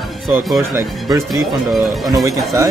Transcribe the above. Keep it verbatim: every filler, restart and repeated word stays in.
So of course, like burst three from the Unawakened side.